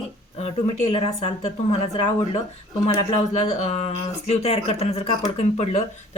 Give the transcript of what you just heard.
तुम्ही टेलर असाल तर तुम्हाला जर आवडलं, तुम्हाला ब्लाऊजला स्लीव तयार करताना जर कापड कमी पडलं तर.